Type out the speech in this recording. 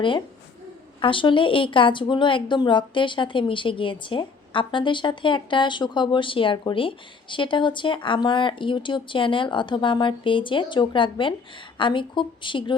আসলে এই কাজগুলো একদম রক্তের সাথে মিশে গিয়েছে। আপনাদের সাথে একটা সুখবর শেয়ার করি, সেটা হচ্ছে আমার ইউটিউব চ্যানেল অথবা আমার পেজে চোখ রাখবেন, আমি খুব শীঘ্রই।